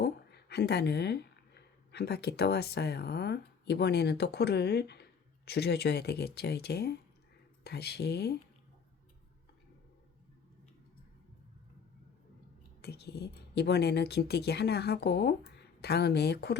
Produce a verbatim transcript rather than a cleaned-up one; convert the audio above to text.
한 단을 한 바퀴 떠왔어요. 이번에는 또 코를 줄여줘야 되겠죠. 이제 다시 뜨기. 이번에는 긴뜨기 하나 하고 다음에 코를